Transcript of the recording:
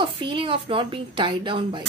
A feeling of not being tied down by